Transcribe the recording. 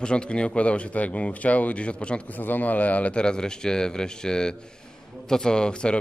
Początku nie układało się tak, jakbym chciał, gdzieś od początku sezonu, ale teraz wreszcie to, co chcę robić.